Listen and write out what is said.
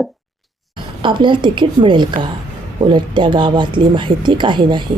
आपल्याला तिकीट मिळेल का? उलट त्या गावातली माहिती काही नाही.